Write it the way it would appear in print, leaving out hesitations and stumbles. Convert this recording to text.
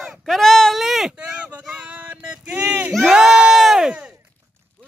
करौली भगवान की जय।